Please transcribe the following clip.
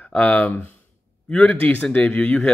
You had a decent debut. You hit